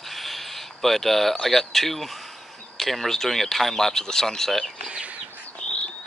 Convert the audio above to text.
But I got two cameras doing a time lapse of the sunset.